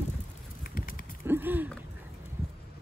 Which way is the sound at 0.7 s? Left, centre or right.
Left.